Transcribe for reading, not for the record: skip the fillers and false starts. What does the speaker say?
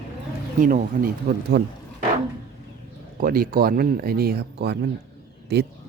ฮีโน่คันนี้ทนทน ก็ดีก่อนมันไอ้นี่ครับก่อนมันติด